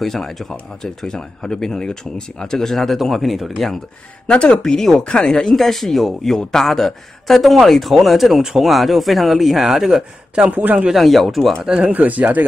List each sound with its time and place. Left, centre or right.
0.0 s speech: centre
4.3 s speech: centre
10.5 s speech: right
10.9 s speech: centre
11.8 s speech: right